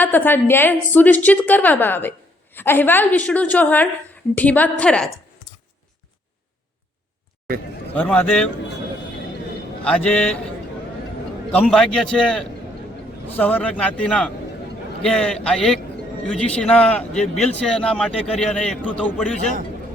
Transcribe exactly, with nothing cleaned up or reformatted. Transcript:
તથા ન્યાય સુનિશ્ચિત કરવામાં આવે. અહેવાલ વિષ્ણુ ચૌહાણ, ઢીમા, થરાદ. હર મહાદેવ. આજે કમભાગ્ય છે સવર્ણ જ્ઞાતિના કે આ એક યુજીસીના જે બિલ છે એના માટે કરી અને એકઠું થવું પડ્યું છે.